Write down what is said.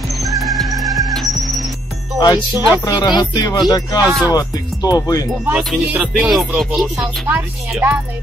А чия прерогатива доказувати, хто винен? У вас є адміністративному 10 діб на правопорушенні нічия. оскарження даної.